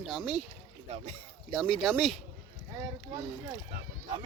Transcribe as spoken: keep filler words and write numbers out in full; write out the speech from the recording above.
Dami. Dami. Dami, dami. Hmm.